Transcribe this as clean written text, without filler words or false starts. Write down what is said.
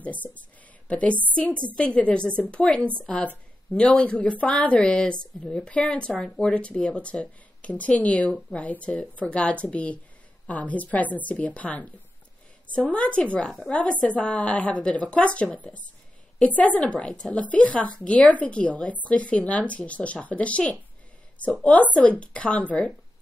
This is. But they seem to think that there's this importance of knowing who your father is and who your parents are in order to be able to continue, right, for God to be, his presence to be upon you. So Mativ Rava. Rava says, I have a bit of a question with this. It says in a Braita, Lefichach ger v'gioret tzrichim lamtin shlosha chodashim. So also a convert